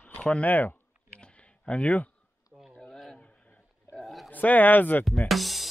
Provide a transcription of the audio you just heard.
Khoneo. And you? Say how's it, man.